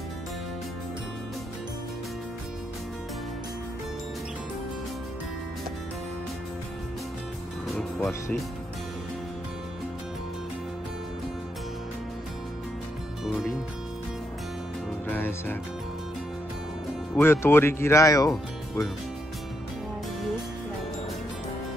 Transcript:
फर्सी, तोरी, रायो साग। उयो तोरी कि रायो हो उयो।